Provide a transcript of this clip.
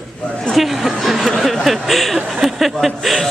But.